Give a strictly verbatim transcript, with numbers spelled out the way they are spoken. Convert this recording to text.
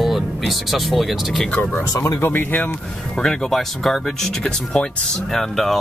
And be successful against a king cobra. So I'm gonna go meet him. We're gonna go buy some garbage to get some points, and uh,